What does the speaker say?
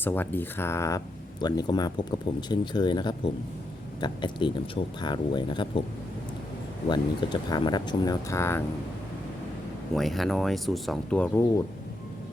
สวัสดีครับ วันนี้ก็มาพบกับผมเช่นเคยนะครับผม กับแอตตีนำโชคพารวยนะครับผม วันนี้ก็จะพามารับชมแนวทาง หวยฮานอยสูตร 2 ตัวรูด